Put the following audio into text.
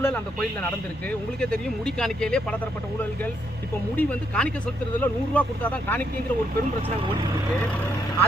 ஊழல் அந்த கோயிலில் நடந்திருக்கு. உங்களுக்கே தெரியும், முடி காணிக்கையிலே பலதரப்பட்ட ஊழல்கள். இப்போ முடி வந்து காணிக்கை செலுத்துறதுல 100 ரூபா கொடுத்தா தான் காணிக்கைங்கிற ஒரு பெரும் பிரச்சனை அங்கே ஓடிட்டு இருக்கு.